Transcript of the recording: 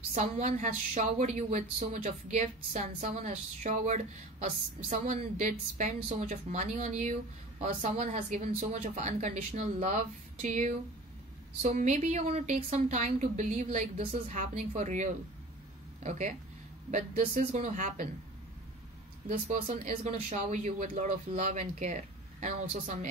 Someone has showered you with so much of gifts, and someone has showered, or someone did spend so much of money on you, or someone has given so much of unconditional love to you. So maybe you're going to take some time to believe like this is happening for real. Okay, but this is going to happen. This person is going to shower you with a lot of love and care, and also some